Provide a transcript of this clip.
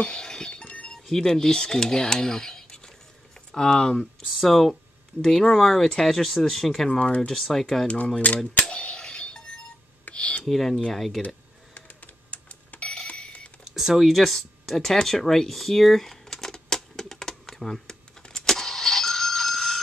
Hiden Disku, yeah, I know. So the Inromaru attaches to the Shinkenmaru just like it normally would. Hiden, yeah, I get it. So you just attach it right here. Come on.